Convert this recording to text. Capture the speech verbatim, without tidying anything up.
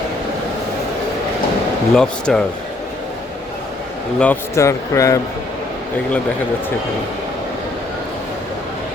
Lobster, lobster, crab এগুলো দেখা যাচ্ছে এখানে।